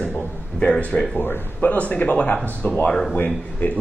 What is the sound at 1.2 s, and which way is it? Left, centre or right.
Speech, left.